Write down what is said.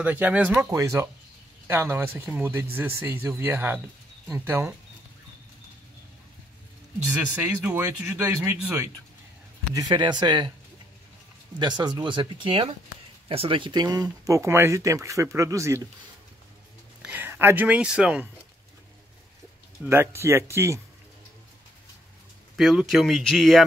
Daqui é a mesma coisa, ó. Ah, não, essa aqui muda, é 16, eu vi errado. Então, 16/8/2018. A diferença dessas duas é pequena. Essa daqui tem um pouco mais de tempo que foi produzido. A dimensão daqui a aqui, pelo que eu medi, é a